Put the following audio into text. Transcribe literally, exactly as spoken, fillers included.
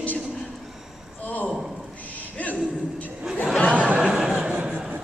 Oh, shoot.